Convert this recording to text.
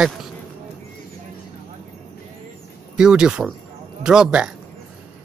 Beautiful. Drop back.